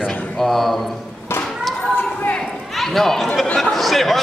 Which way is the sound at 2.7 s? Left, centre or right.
Centre.